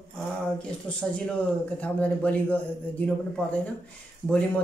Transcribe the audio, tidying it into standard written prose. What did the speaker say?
यस्तो सजिलो ठाउँमा जाने बलि दिनु पनि पर्दैन। भोलि म।